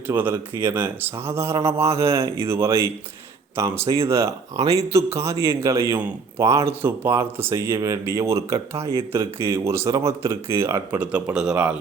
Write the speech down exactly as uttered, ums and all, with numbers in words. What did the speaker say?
என சாதாரணமாக இதுவரை தாம் செய்த அனைத்து காரியங்களையும் பார்த்து பார்த்து செய்ய வேண்டிய ஒரு கட்டாயத்திற்கு, ஒரு சிரமத்திற்கு ஆட்படுத்தப்படுகிறாள்.